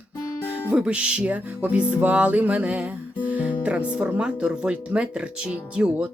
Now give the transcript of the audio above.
Ви би ще обізвали мене трансформатор, вольтметр чи діод.